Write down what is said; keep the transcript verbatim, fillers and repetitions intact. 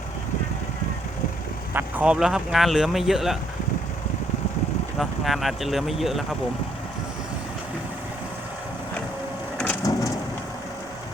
ตัดขอบแล้วครับ งานเหลือไม่เยอะแล้ว เนาะงานอาจจะเหลือไม่เยอะแล้วครับผม